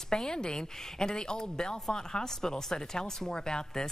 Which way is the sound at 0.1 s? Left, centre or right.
Left.